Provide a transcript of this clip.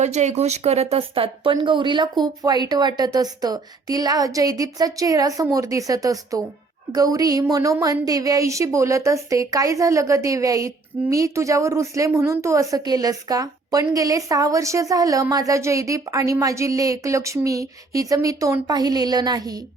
जयघोष करत असतात. पण गौरीला खूप वाईट वाटत असतं. तिला जयदीपचा चेहरा समोर दिसत असतो. गौरी मनोमन देव्याईशी बोलत असते, काय झालं ग देव्याई, मी तुझ्यावर रुसले म्हणून तू असं केलंस का? पण गेले 6 वर्ष झालं माझा जयदीप आणि माझी लेक लक्ष्मी हिचं मी तोंड पाहिलेलं नाही.